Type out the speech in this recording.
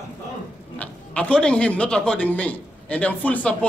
According him, not according me. And I'm full support.